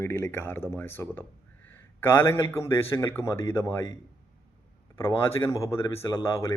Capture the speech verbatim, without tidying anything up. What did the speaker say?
മീഡിയയിലേക്ക് ഹാർദമായ സ്വാഗതം. കാലങ്ങൾക്കും ദേശങ്ങൾക്കും അതീതമായി പ്രവാചകൻ മുഹമ്മദ് നബി സല്ലല്ലാഹു അലൈഹി.